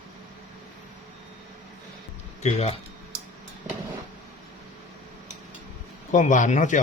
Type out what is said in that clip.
เกลือ ความหวานเฮาสิ